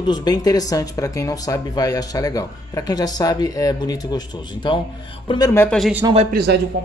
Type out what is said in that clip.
Bem interessantes, para quem não sabe vai achar legal. Para quem já sabe, é bonito e gostoso. Então, o primeiro método, a gente não vai precisar de um